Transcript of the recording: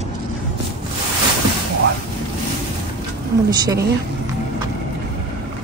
Uma lixeirinha.